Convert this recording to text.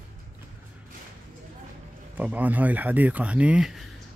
طبعا هاي الحديقة هني.